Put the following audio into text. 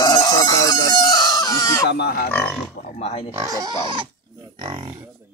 Não fica amarrado, amarrado nesse pé de pau, né?